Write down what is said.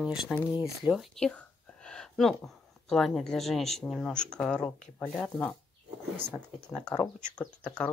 Конечно, не из легких. Ну, в плане для женщин немножко руки болят, но смотрите на коробочку. Это коробочка.